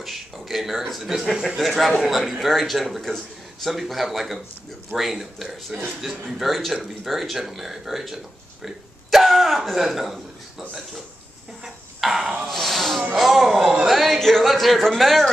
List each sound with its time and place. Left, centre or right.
0.0 s speech: centre
11.6 s a sound: centre
12.4 s snake: centre
13.1 s speech: centre
13.8 s a sound: centre
14.5 s speech: centre